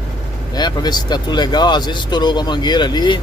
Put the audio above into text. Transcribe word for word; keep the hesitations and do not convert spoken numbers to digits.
né? Pra ver se tá tudo legal. Às vezes estourou alguma mangueira ali.